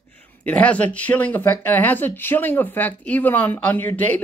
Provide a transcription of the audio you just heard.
It has a chilling effect, and it has a chilling effect even on your daily